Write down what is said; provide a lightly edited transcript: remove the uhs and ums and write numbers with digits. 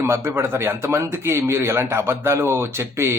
మభ్య పెడతారు? ఎంతమందికి మీరు ఎలాంటి అబద్ధాలు చెప్పి?